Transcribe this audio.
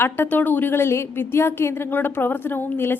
അട്ടത്തോട് ഊരുകളിലെ വിദ്യാകേന്ദ്രങ്ങളുടെ പ്രവർത്തനവും നിലച്ചു.